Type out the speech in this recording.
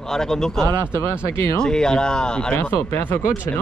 Ahora conduzco. Ahora te vas aquí, ¿no? Sí, ahora. Y pedazo coche, ¿no?